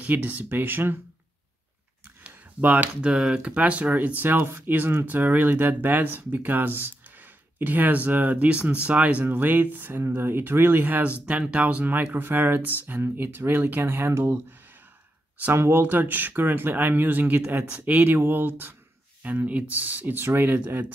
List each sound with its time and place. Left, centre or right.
0.0 s speech: right
2.2 s speech: right
15.5 s speech: right